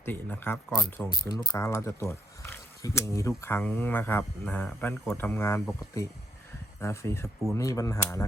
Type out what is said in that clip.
ตินะครับ ก่อนส่งคืนลูกค้าเราจะตรวจ เช็คอย่างนี้ทุกครั้งนะครับนะฮะแป้นกดทำงานปกติ นะ free spool ไม่มีปัญหานะ